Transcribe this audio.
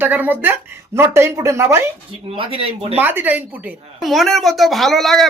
টাকার মধ্যে। নটটা ইনপুটের না ভাই? মাদিটা ইম্পোর্টেড। মাদিটা ইনপুটের। মনের মতো ভালো লাগে।